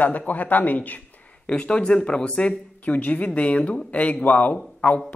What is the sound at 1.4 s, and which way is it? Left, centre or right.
A man's voice, left.